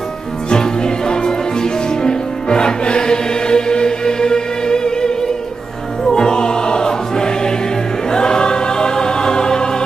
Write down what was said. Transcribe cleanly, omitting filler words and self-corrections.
今天当作机器人，干杯！我们。